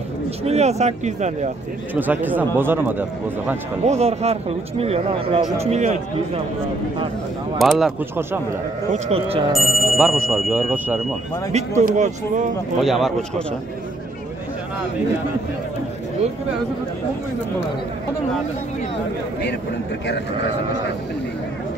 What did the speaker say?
3 million 800 dan deyapti. 3 million 800 dan bozor nima deyapti? Bozor qancha qildi? Bozor har xil, 3 million ham qiladi, 3 million 200 ham qiladi, har xil. Ballar qo'chqorchami bular? Qo'chqorcha. Bar qo'chqor, yo urg'ochlari bor. Bitta urg'ochi bor. Qolgan bar qo'chqorcha. Meni pulim bir karra qidirasan, boshqasini bilmayman.